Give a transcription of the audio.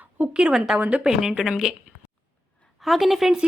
ಹುಕ್ಕಿರುವಂಥ ಒಂದು ಪೆಂಡೆಂಟು ನಮಗೆ. ಹಾಗೆಯೇ ಫ್ರೆಂಡ್ಸ್.